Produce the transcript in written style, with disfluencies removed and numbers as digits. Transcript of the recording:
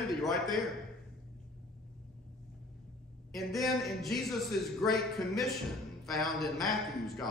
Right there. And then in Jesus' Great Commission, found in Matthew's Gospel,